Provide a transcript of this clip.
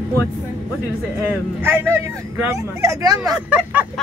What did you say? I know you. Grandma. Your grandma.